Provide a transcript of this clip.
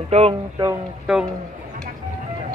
Tung tung tung.